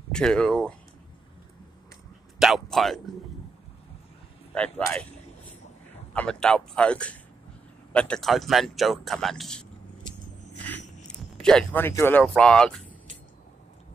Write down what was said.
To Dow Park. That's right. I'm at Dow Park. Let the Cartman joke commence. Yeah, I just want to do a little vlog.